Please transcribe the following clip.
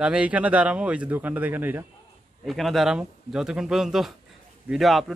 আমি এইখানে দাঁড়াবো, ওই যে দোকানটা দেখেন, এইটা এইখানে দাঁড়াবো যতক্ষণ পর্যন্ত ভিডিও আপলোড।